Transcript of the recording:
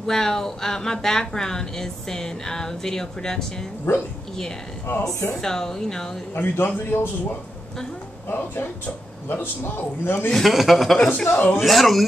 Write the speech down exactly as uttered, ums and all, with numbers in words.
Well, uh, my background is in uh, video production. Really? Yeah. Oh, okay. So, you know. Have you done videos as well? Uh-huh. Oh, okay. So let us know. You know what I mean? Let us know. Let them